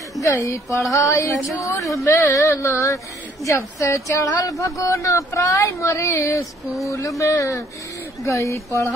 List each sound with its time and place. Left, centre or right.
0.2 s speech: left
6.6 s speech: centre
7.2 s speech: left